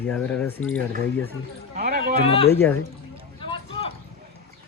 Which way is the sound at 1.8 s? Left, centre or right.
Right.